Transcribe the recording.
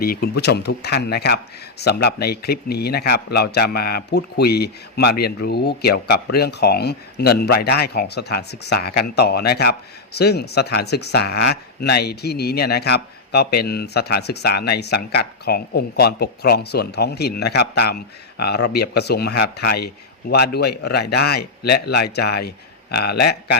ดีคุณผู้ชมทุกท่านนะครับสำหรับในคลิปนี้นะครับเราจะมาพูดคุยมาเรียนรู้เกี่ยวกับเรื่องของเงินรายได้ของสถานศึกษากันต่อนะครับ ซึ่งสถานศึกษาในที่นี้เนี่ยนะครับ ก็เป็นสถานศึกษาในสังกัดขององค์กรปกครองส่วนท้องถิ่นนะครับ ตามระเบียบกระทรวงมหาดไทยว่าด้วยรายได้และรายจ่าย และการ